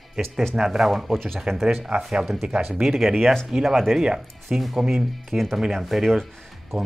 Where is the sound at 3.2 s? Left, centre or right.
Centre.